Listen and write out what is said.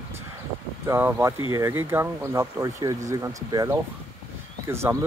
Da wart ihr hierher gegangen und habt euch hier diese ganze Bärlauch gesammelt.